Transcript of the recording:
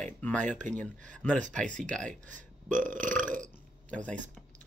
My opinion. I'm not a spicy guy, but that was nice.